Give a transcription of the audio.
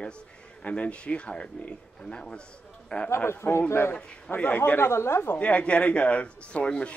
And then she hired me, and that was a whole nother, oh yeah, a whole nother level. Yeah, getting a sewing machine.